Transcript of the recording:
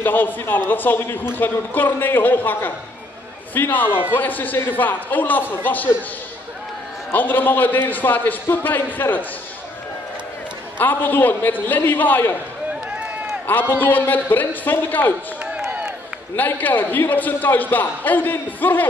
De halve finale, dat zal hij nu goed gaan doen. Corné Hooghakker. Finale voor FCC De Vaart. Olaf Wassens. Andere man uit Dedemsvaart is Pepijn Gerrits. Apeldoorn met Lenny Waaier. Apeldoorn met Brent van de Kuit. Nijkerk hier op zijn thuisbaan. Odin Verhoef.